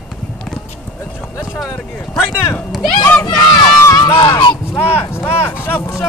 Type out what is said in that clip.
Let's try that again. Break down. Slide, slide, slide, shuffle, shuffle.